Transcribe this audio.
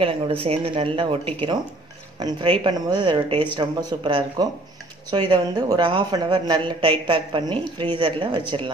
கிழங்கோட சேர்ந்து நல்லா ஒட்டிக்கிறோம். And fry பண்ணும்போது அதோட டேஸ்ட் ரொம்ப சூப்பராக இருக்கும். ஸோ இதை வந்து ஒரு half an hour நல்லா டைட் பேக் பண்ணி ஃப்ரீசரில் வச்சிடலாம்.